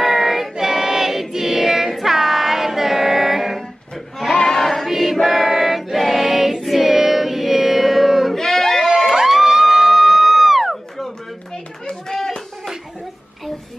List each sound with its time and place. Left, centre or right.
0.0 s child singing: centre
1.3 s choir: centre
1.9 s music: centre
4.6 s choir: centre
4.8 s choir: centre
6.8 s music: centre
8.4 s a sound: centre
8.9 s crowd: centre
9.2 s a sound: centre
11.9 s a sound: centre